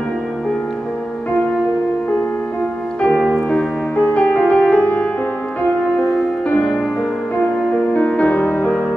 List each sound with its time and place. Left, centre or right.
3.4 s music: centre
6.0 s music: centre
7.7 s music: centre
8.5 s music: centre